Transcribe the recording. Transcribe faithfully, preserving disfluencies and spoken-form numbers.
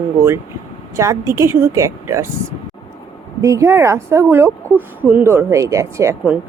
জঙ্গল, চারদিকে শুধু ক্যাকটাস। দীঘার রাস্তাগুলো খুব সুন্দর হয়ে গেছে এখন।